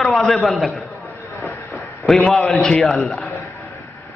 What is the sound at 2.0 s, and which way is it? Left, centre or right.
A man's voice, centre.